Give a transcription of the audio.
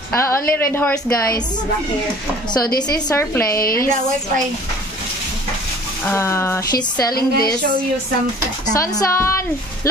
Only Red Horse, guys. So this is her place. The Wi-Fi. She's selling this. Show you some. Son Son!